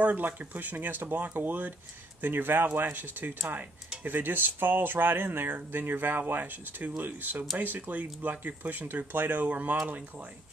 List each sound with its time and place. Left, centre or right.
0.0 s speech: right